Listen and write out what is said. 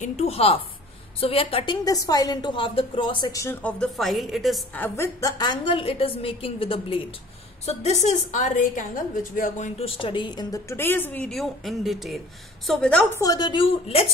Into half. So we are cutting this file into half, the cross section of the file. It is with the angle it is making with the blade. So this is our rake angle, which we are going to study in the today's video in detail. So without further ado, let's